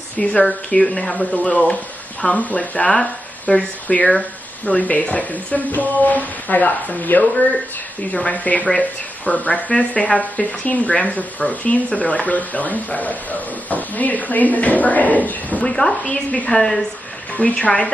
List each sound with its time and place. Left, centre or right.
0.2 s a woman's voice: left
1.1 s speech: left
8.1 s speech: left
15.7 s a woman's voice: centre
17.6 s a woman's voice: left